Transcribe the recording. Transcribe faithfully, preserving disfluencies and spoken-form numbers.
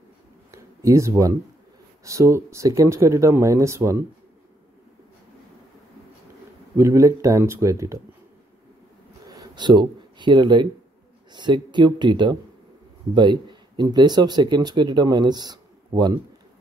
is one. So secant square theta minus one will be like tan square theta. So here I write sec cube theta by, in place of secant square theta minus one,